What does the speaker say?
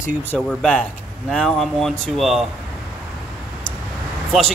Tube, so we're back. Now I'm on to flushing.